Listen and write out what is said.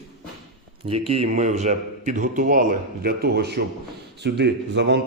Який ми вже підготували для того, щоб сюди завантажити.